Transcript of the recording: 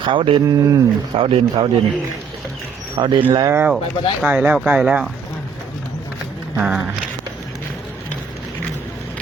เขาดิน เขาดิน เขาดิน เขาดินแล้ว ใกล้แล้ว ใกล้แล้ว